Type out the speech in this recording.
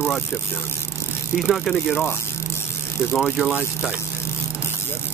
Rod tip down. He's not going to get off as long as your line's tight. Yep.